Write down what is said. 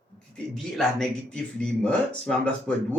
Titik D ialah negatif 5, 19 per 2.